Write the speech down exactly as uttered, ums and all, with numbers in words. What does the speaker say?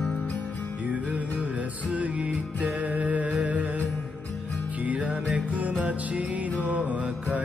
夕暮れすぎてきらめく街の明か。